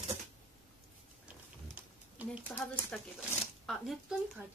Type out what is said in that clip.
ネット外したけど、あ、ネットに書いて。